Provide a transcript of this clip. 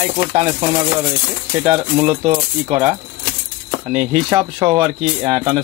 High court ট্রান্সফরমারগুলো রয়েছে সেটার মূলত করা, মানে হিসাব সহ আর কি।